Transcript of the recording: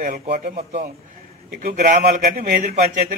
ఎస్కోట మొత్తం ఎక్కువ గ్రామాల కంటే మేజర్ పంచాయతీలు.